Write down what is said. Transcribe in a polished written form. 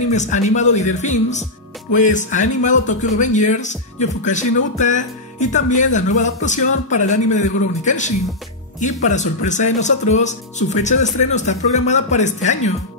Animes ha animado Leader Films, pues ha animado Tokyo Revengers, Yofukashi no Uta y también la nueva adaptación para el anime de Rurouni Kenshin. Y para sorpresa de nosotros, su fecha de estreno está programada para este año.